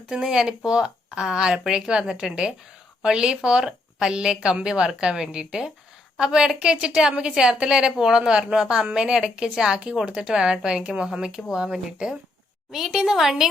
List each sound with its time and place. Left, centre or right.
0.1 s a woman's voice: centre